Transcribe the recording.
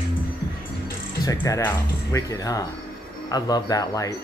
Check that out. Wicked, huh? I love that light.